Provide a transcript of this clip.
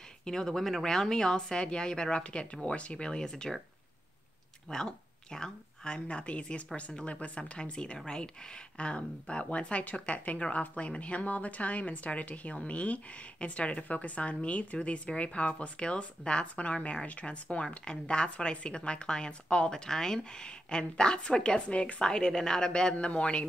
You know, the women around me all said, yeah, you're better off to get divorced. He really is a jerk. Well, yeah, I'm not the easiest person to live with sometimes either, right? But once I took that finger off blaming him all the time and started to heal me and started to focus on me through these very powerful skills, that's when our marriage transformed. And that's what I see with my clients all the time. And that's what gets me excited and out of bed in the morning.